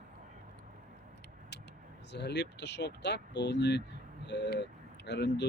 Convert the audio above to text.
Взагалі пташок так, бо вони орендують.